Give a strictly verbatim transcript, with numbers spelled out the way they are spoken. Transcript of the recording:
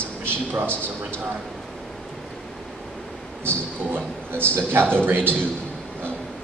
Machine process over time. This is a cool one. This is a cathode ray tube. Um,